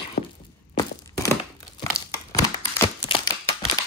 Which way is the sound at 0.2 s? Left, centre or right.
Left.